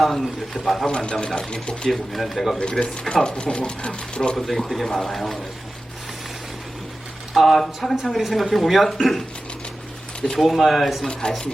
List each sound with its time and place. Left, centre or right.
0.0 s speech: centre
0.9 s speech: left
1.9 s speech: centre
2.6 s speech: left
4.4 s speech: centre
7.3 s speech: centre
10.4 s speech: centre
11.1 s speech: centre